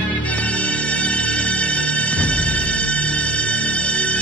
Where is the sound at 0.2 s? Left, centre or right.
Left.